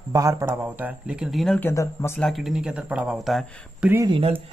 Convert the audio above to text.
बाहर पड़ा हुआ होता है, लेकिन रीनल के अंदर मसला किडनी के अंदर पड़ा हुआ होता है। Pre renal.